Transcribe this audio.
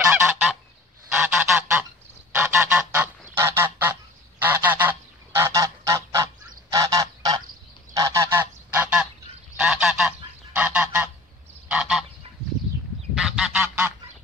(no speech)